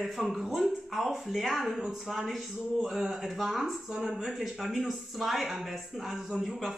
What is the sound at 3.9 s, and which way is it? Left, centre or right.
Speech, centre.